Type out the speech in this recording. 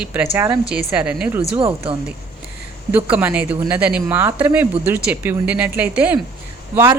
ప్రచారం చేశారని రుజువు అవుతోంది. దుఃఖం అనేది ఉన్నదని మాత్రమే బుద్ధుడు చెప్పి ఉండినట్లయితే వారు